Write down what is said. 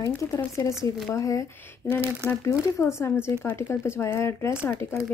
की तरफ से रिसीव हुआ है। इन्होंने अपना ब्यूटीफुल सा मुझे एक आर्टिकल भिजवाया है, ड्रेस आर्टिकल।